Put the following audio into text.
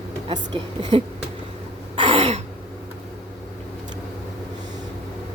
আজকে।